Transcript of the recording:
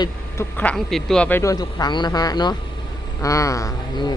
ทุกครั้งติดตัวไปด้วยทุกครั้งนะฮะเนาะ นี่